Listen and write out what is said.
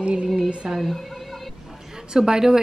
Lilinisan. So, by the way,